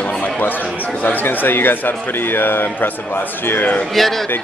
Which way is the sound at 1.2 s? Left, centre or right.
Left.